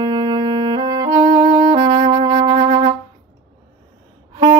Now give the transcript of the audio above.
(no speech)